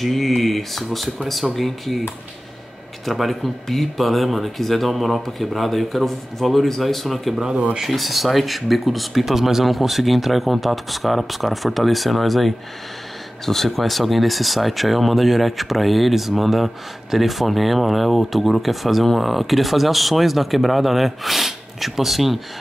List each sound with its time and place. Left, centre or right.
0.0 s speech: centre
3.1 s speech: centre
7.3 s speech: centre
7.9 s speech: centre